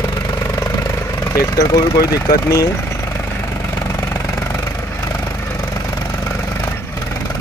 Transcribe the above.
Tractor को भी कोई दिक्कत नहीं है।